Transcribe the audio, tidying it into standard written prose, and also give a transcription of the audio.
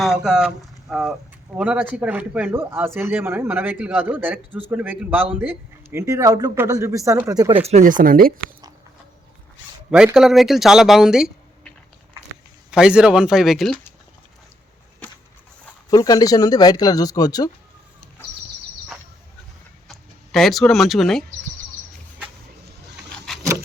ఒక ఓనర్ వచ్చి ఇక్కడ పెట్టిపోయిండు, ఆ సేల్ చేయమని. మన వెహికల్ కాదు, డైరెక్ట్ చూసుకొని వెహికల్ బాగుంది. Interior outlook total చూపిస్తాను, ప్రతి ఒక్కటి ఎక్స్ప్లెయిన్ చేస్తానండి. White colour vehicle చాలా బాగుంది. 5015 vehicle full condition ఉంది. వైట్ కలర్ చూసుకోవచ్చు. టైర్స్ కూడా మంచిగా ఉన్నాయి.